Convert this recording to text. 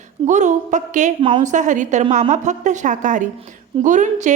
गुरु पक्के मांसाहारी तर मामा फक्त शाकाहारी. गुरूंचे.